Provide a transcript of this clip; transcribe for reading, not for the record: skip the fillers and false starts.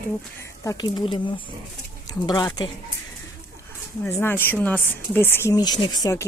То так і будемо брати. Не знаю, що в нас без хімічних всяких.